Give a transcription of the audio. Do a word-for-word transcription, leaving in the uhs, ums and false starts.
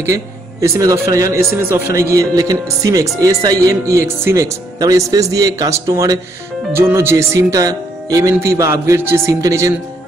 থেকে S M S অপশানে যান। S M S অপশানে গিয়ে লেখেন Simex, S I M E X, Simex. তারপরে স্পেস দিয়ে কাস্টমারের জন্য যে সিমটা এমএনপি বা আপগ্রেড যে সিমটা নিয়েছেন।